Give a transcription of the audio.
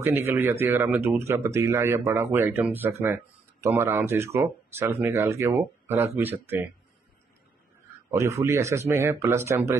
निकल भी जाती है। अगर आपने दूध का पतीला या बड़ा कोई आइटम रखना है तो हम आराम से इसको सेल्फ निकाल के वो रख भी सकते हैं। और ये फुली SS में है, प्लस टेम्परेचर।